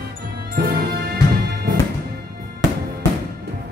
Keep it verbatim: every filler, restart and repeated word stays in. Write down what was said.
(no speech)